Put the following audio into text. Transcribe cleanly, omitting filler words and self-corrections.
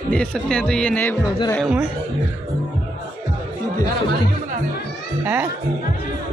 देख सकते हैं। तो ये नए ब्राउज़र आए हुए हैं, ये देख सकते हैं।